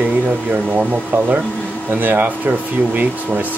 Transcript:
Shade of your normal color, and then after a few weeks, when I see